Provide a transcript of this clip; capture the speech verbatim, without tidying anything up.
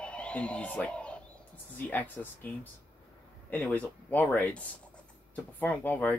In these like Z-axis games. Anyways, wall rides. To perform wall ride,